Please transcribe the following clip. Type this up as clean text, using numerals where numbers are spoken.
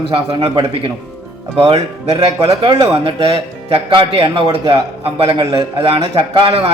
ശാസ്ത്രങ്ങൾ പഠിപ്പിക്കുന്നു. അപ്പോൾ ഇവരുടെ കൊലത്തൊഴിൽ വന്നിട്ട് ചക്കാട്ടി എണ്ണ കൊടുക്കുക അമ്പലങ്ങളിൽ. അതാണ് ചക്കാല.